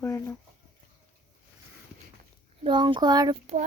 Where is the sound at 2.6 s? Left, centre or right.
Centre.